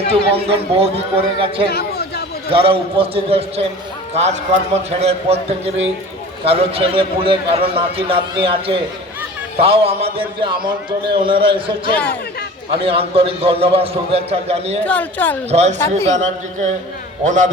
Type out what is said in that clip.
সেতুবন্ধন বৌদি করে গেছেন, যারা উপস্থিত এসছেন, কাজকর্ম ছেড়ে প্রত্যেকেরই কারো ছেলে পুলে, কারো নাতি নাতনি আছে, তাও আমাদের যে আমন্ত্রণে ওনারা এসেছেন, আমি আন্তরিক ধন্যবাদ শুভেচ্ছা জানিয়ে জয়শ্রী ব্যানার্জিকে ওনাদের।